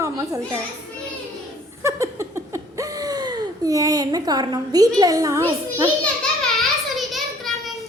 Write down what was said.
அம்மா சொல்லிட்டேன். ஏன், என்ன காரணம்? வீட்டில எல்லாம் வீட்ல தான் வேலை சொல்லிட்டே இருக்கிறாங்க.